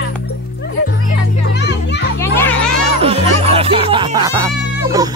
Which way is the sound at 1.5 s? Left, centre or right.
Left.